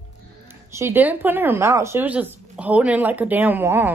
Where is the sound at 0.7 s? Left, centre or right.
Centre.